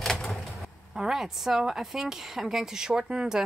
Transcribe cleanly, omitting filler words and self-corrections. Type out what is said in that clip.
Alright, so I think I'm going to shorten the